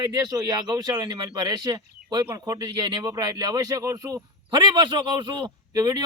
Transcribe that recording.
દેશો એ આ ગૌશાળાની મારી પાસે રહેશે, કોઈ પણ ખોટી જગ્યાએ નહીં વપરાય. એટલે અવશ્ય કહું છું, ફરી પાછો કહું છું કે વિડીયો.